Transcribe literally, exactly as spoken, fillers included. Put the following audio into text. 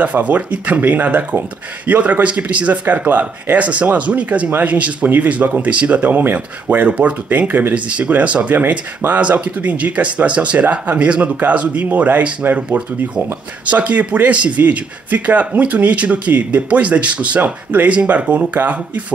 A favor e também nada contra. E outra coisa que precisa ficar claro, essas são as únicas imagens disponíveis do acontecido até o momento. O aeroporto tem câmeras de segurança, obviamente, mas ao que tudo indica, a situação será a mesma do caso de Moraes no aeroporto de Roma. Só que por esse vídeo fica muito nítido que, depois da discussão, Gleisi embarcou no carro e foi.